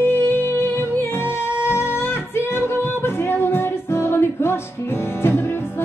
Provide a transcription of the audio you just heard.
Мне, тем, кого по телу нарисованы кошки, тем, кто привык.